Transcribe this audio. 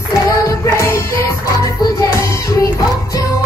Celebrate this wonderful day. We hope to.